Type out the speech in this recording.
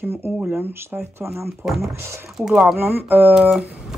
Uljem, šta je to, nemam pojma. Uglavnom,